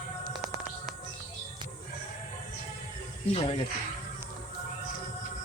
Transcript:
কি হয়ে গেছে।